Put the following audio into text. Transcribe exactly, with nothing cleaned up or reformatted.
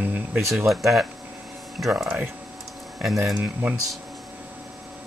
Basically let that dry, and then once.